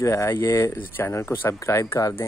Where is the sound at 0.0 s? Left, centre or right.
Left.